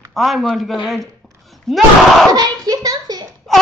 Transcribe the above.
I'm going to go red. No! I killed it.